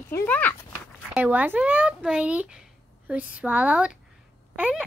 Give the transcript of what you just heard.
That. There was an old lady who swallowed an